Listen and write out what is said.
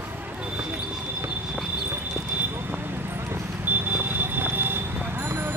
(no speech)